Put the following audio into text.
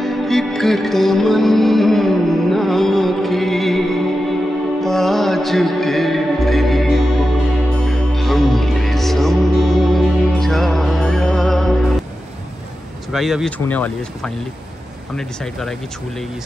एक तमन्ना की आज के दिल को हमने समझाया। सो गाइस अब ये छूने वाली है इसको, फाइनली हमने डिसाइड करा है कि छू लेगी।